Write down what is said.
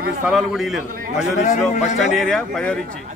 స్థలాలు కూడా ఇవ్వలేదు. పయోరిచ్లో bus stand area పయోరిచ్చి.